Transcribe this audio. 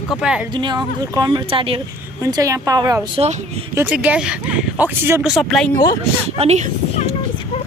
कपडाहरू धुने कर्मचारीहरू हुन्छ। यहाँ पावर हाउस छ। यो चाहिँ ग्यास अक्सिजनको सप्लाइङ हो। अनि।